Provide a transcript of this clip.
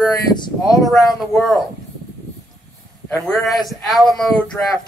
Experience all around the world. And whereas Alamo Draft.